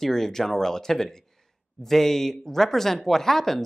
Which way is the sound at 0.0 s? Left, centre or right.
Centre.